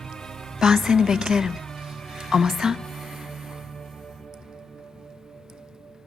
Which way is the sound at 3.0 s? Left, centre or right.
Centre.